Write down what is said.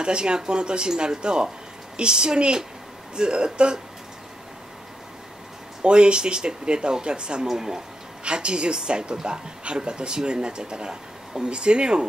私がこの年になると、一緒にずっと応援してきてくれたお客様も80歳とかはるか年上になっちゃったから、お店にも。